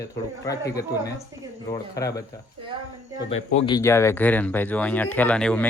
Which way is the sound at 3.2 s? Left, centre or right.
Left.